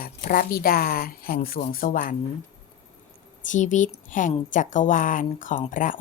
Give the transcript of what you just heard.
พระบิดาแห่งสรวงสวรรค์ ชีวิตแห่งจักรวาลของพระ